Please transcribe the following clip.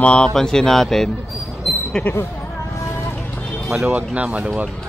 Mapapansin natin, maluwag na, maluwag.